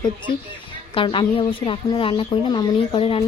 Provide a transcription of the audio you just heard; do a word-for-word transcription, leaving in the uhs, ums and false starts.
করছি, কারণ আমি অবশ্য এখনও রান্না করি না, মামুনিই করে রান্না।